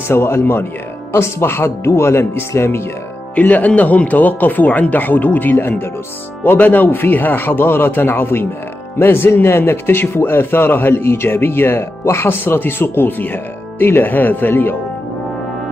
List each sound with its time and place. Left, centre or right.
0.1 s speech: left
3.3 s speech: left